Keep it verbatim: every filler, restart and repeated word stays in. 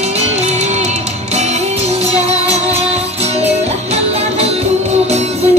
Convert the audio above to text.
Hingga perlahan-lahan ku.